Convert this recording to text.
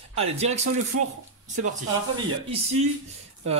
Allez, direction le four, c'est parti. Alors famille, ici,